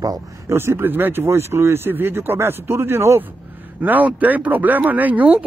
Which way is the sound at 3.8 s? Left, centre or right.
Right.